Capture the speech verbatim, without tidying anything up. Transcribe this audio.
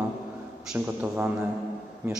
Przygotowane.